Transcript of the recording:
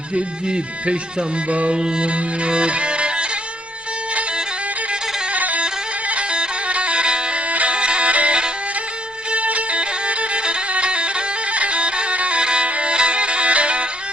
Dedi peştemalım yok.